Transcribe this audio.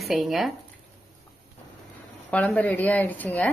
செய்யுங்க. குழம்பு ரெடி ஆயிடுச்சுங்க.